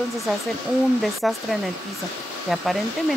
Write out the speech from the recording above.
Entonces hacen un desastre en el piso, que aparentemente.